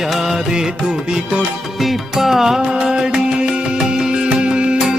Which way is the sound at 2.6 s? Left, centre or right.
Right.